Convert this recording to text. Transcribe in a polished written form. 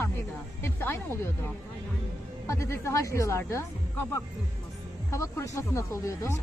Mıydı? Hepsi aynı mı oluyordu? Evet, aynen. Patatesi haşlıyorlardı. Kabak kurutması. Kabak kurutması nasıl oluyordu?